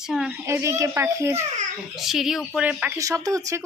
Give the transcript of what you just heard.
আচ্ছা, এদিকে পাখির সিঁড়ি, উপরে পাখির শব্দ হচ্ছে।